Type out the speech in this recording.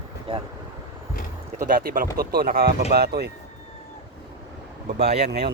Yan. Ito dati baluktot to, nakababa to eh. Baba yan ngayon.